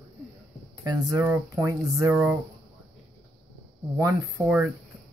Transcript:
And 0.014.